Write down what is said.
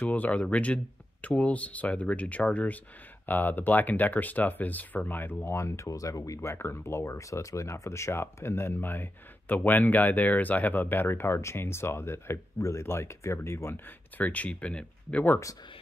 Tools are the Ridgid tools, so I have the Ridgid chargers. The Black & Decker stuff is for my lawn tools. I have a weed whacker and blower, so that's really not for the shop. And then the Wen guy there is I have a battery-powered chainsaw that I really like if you ever need one. It's very cheap and it works.